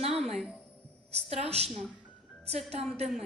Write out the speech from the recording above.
Нами страшно — це там, де ми.